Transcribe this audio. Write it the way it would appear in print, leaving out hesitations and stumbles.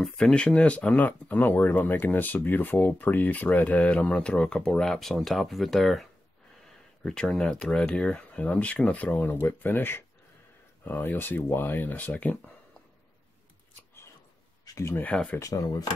Finishing this, I'm not worried about making this a beautiful, pretty thread head. I'm going to throw a couple wraps on top of it there. Return that thread here, and I'm just going to throw in a whip finish. You'll see why in a second. Excuse me, half hitch, not a whip finish.